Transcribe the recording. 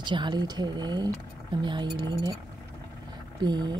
သကြားလေးထည့်တယ်။ငံပြာရည်လေးနဲ့ပြီးရင်။